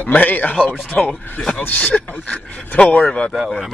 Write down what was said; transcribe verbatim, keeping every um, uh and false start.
Man, oh, don't, oh, shit, oh, shit. Don't worry about that one.